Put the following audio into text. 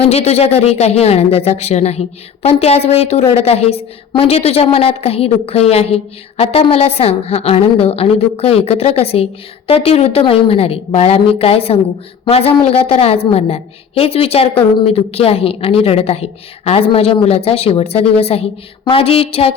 म्हणजे तुझ्या घरी काही आनंदाचा क्षण आहे, पण त्याच वेळी तू रडत आहेस, म्हणजे तुझ्या मनात काही दुःखही आहे. आता मला सांग, हा आनंद आणि दुःख एकत्र कसे? तर ती वृद्ध माई म्हणाली, बाळा, मी काय सांगू, माझा मुलगा तर आज मरणार, हेच विचार करून मी दुःखी आहे आणि रडत आहे. आज माझ्या मुलाचा शेवटचा दिवस आहे. माझी इच्छा.